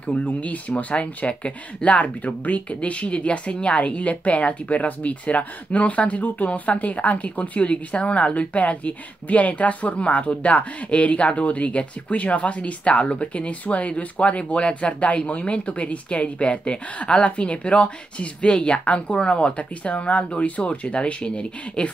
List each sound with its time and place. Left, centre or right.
0.0 s speech: left